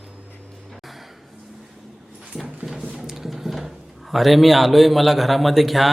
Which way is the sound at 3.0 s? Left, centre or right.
Centre.